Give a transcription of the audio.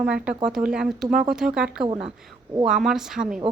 একটা কথা বলি, আমি তোমার কথাও আটকাবো না, ও আমার স্বামী। ও।